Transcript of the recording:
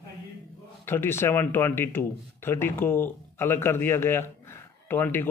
37 22, 30 को अलग कर दिया गया, 20 को।